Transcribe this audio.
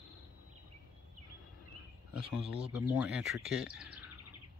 This one's a little bit more intricate.